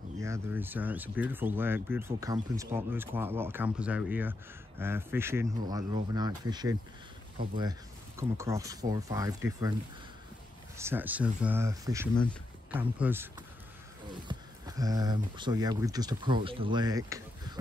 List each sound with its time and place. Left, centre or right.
0.2 s speech: centre
8.2 s speech: centre
10.8 s speech: centre